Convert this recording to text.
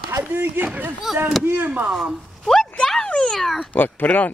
How do you get this down here, Mom? What down here? Look, put it on.